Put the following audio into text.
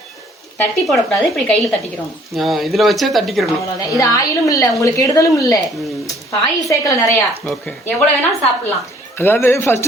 தட்டி போடக்கூடாது, இப்படி கையில தட்டிக்கிறோம். இதுல வச்சே தட்டிக்கிறணும். அவ்வளவுதான். இது ஆயிலும் இல்ல, உங்களுக்கு கெடுதலும் இல்ல. ஆயில் சேர்க்கல நிறையா. ஓகே. எவ்வளவு வேணாலும் சாப்பிடலாம். அதாவது ஃபர்ஸ்ட்.